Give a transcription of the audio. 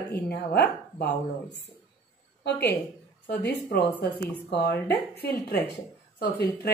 In our bowl also. Okay, so this process is called filtration. So filtration.